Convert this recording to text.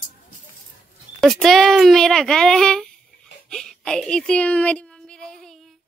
दोस्तों मेरा घर है, इसी में मेरी मम्मी रह रही है।